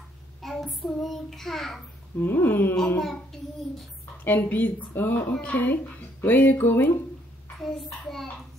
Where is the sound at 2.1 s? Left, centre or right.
Left.